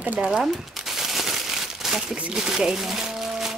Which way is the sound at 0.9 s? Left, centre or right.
Centre.